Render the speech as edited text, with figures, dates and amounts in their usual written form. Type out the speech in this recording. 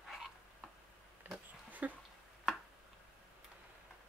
Oops.